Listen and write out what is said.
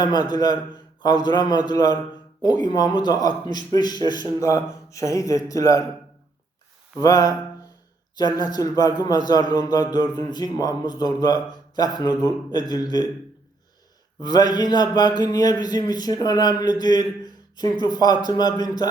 Edemediler, kaldıramadılar. O imamı da 65 yaşında şehit ettiler. Ve Cennet-i Baqi mezarlığında 4. imamımız da orada defnedildi. Ve yine Baqi niye bizim için önemlidir? Çünkü Fatıma binti